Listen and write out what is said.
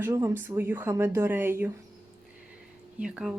Покажу вам свою хамедорею, яка